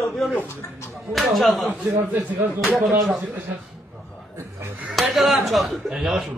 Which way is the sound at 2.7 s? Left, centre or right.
Right.